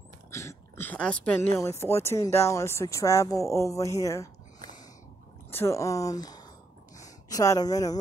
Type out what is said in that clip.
I spent nearly $14 to travel over here to try to rent a